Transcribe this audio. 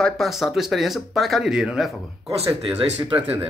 Vai passar a tua experiência para Cariri, não é, Falcão? Com certeza, é isso que pretendemos.